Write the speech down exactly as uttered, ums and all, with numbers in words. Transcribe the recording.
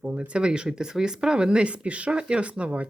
Вирішуйте свої справи не спеша і основательно.